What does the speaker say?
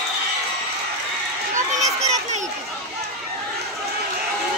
करत नाही.